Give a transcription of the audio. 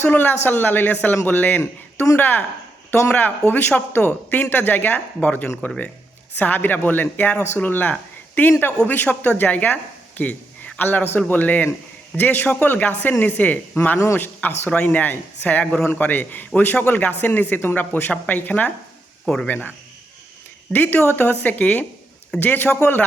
রাসূলুল্লাহ সাল্লাল্লাহু আলাইহি সাল্লাম বললেন, তোমরা তোমরা অভিশপ্ত তিনটা জায়গা বর্জন করবে। সাহাবীরা বললেন, ইয়া রাসূলুল্লাহ, তিনটা অভিশপ্ত জায়গা কি? আল্লাহ রসুল বললেন, যে সকল গাছের নিচে মানুষ আশ্রয় নেয়, ছায়া গ্রহণ করে, ওই সকল গাছের নিচে তোমরা পোশাক পায়খানা করবে না। দ্বিতীয়ত হচ্ছে কি, যে সকল